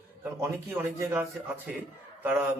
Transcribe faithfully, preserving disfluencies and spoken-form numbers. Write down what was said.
কারণ অনেকেই অনেক জায়গা আছে আছে তারা।